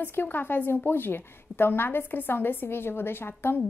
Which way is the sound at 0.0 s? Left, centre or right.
Left.